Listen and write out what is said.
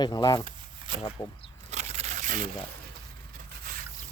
ข้างล่างนะครับผม อันนี้ก็